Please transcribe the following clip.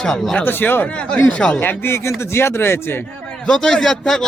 এত শিওর? ইনশাআল্লাহ। একদিকে কিন্তু জিহাদ রয়েছে। যতই জিয়াদ থাক।